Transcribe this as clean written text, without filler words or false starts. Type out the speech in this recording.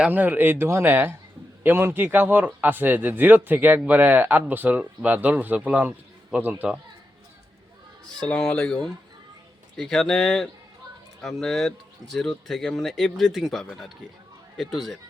আপনার এই দোকানে এমন কি কাপড় আছে যে 0 থেকে একবারে 8 বছর বা 10 বছর পোলান পর্যন্ত? আসসালামু আলাইকুম। এখানে আপনার 0 থেকে মানে এভরিথিং পাবেন আর কি, A to Z।